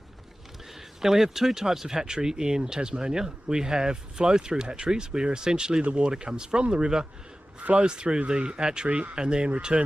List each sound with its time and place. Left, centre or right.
1.0 s speech: centre
8.8 s speech: right
9.1 s speech: right